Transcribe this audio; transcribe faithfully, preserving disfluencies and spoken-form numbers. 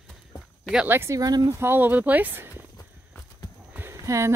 We got Lexi running all over the place. And